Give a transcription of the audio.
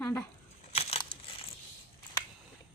വേണ്ട.